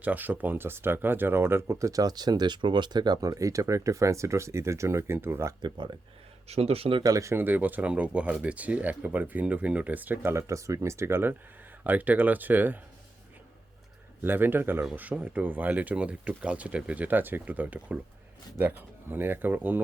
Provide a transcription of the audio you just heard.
450 টাকা। যারা অর্ডার করতে চাচ্ছেন দেশ প্রবাস থেকে, আপনার এই টাইপের একটি ফ্যান্সি ড্রেস ঈদের জন্য কিন্তু রাখতে পারেন। সুন্দর সুন্দর কালেকশন কিন্তু এই বছর আমরা উপহার দিচ্ছি, একেবারে ভিন্ন ভিন্ন টেস্টে। কালারটা সুইট মিষ্টি কালার, আরেকটা কালার হচ্ছে ল্যাভেন্ডার কালার, অবশ্য একটু ভায়োলেটের মধ্যে একটু কালচে টাইপের যেটা আছে, একটু তো এটা খোলো দেখো, মানে একেবারে অন্য।